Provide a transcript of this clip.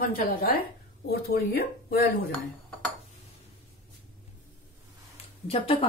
चला जाए और थोड़ी ये बॉयल हो जाए। जब तक।